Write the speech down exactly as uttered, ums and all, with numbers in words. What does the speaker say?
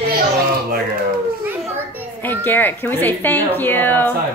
Love Legos. Hey Garrett, can we say thank you?